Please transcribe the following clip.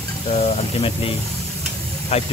Ultimately 5 to